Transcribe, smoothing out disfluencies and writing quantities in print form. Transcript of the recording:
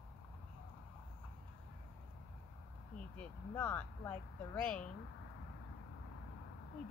He did not like the rain. He